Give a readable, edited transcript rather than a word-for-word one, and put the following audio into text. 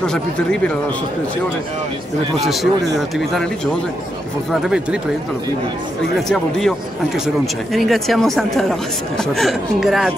Cosa più terribile era la sospensione delle processioni e delle attività religiose, che fortunatamente riprendono, quindi ringraziamo Dio anche se non c'è. Ringraziamo Santa Rosa. Santa Rosa. Grazie.